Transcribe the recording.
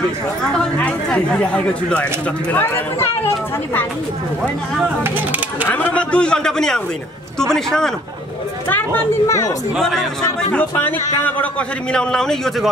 देखिराखेको छु ल हेर्नु जति बेला हाम्रोमा 2 घन्टा पनि आउँदैन, त्यो पनि सानो। यो पानी कहाँबाट कसरी मिलाउन लाउने यो चाहिँ।